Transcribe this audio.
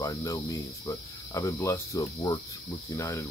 By no means, but I've been blessed to have worked with United.